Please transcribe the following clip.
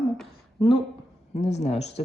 Ну, не знаю, що це.